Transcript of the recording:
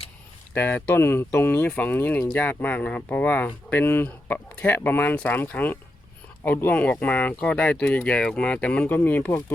แต่ต้นตรงนี้ฝั่งนี้นี่ยากมากนะครับ เพราะว่าเป็นแค่ประมาณ3ครั้ง เอาด้วงออกมาก็ได้ตัวใหญ่ๆออกมา แต่มันก็มีพวก